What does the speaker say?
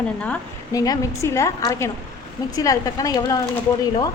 என்னென்னா நீங்கள் மிக்சியில் அரைக்கணும். மிக்சியில் அதுக்கு தக்கன எவ்வளோ நீங்கள் போடுறீங்களோ.